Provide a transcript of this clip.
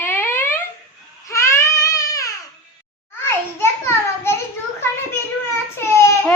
হ্যাঁ, এই দেখো আমার কাছে দুখানা বেলুন আছে।